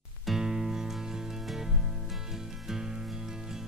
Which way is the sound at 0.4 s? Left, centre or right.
Right.